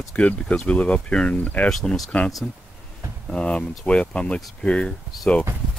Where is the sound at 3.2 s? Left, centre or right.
Centre.